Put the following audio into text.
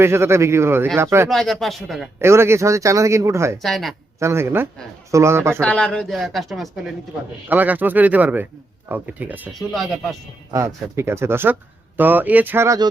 20,000 টাকা বিক্রি করা হয়। এগুলো আপনার 16,500 টাকা। এগুলো কি সহজে চায়না থেকে ইনপুট হয়? চায়না। চায়না থেকে না? হ্যাঁ। 16,500। কালার কাস্টমাইজ করলে নিতে পারবে। কালার কাস্টমাইজ করে নিতে পারবে। ওকে, ঠিক আছে। 16,500। আচ্ছা, ঠিক আছে দর্শক, তো এছাড়া যদি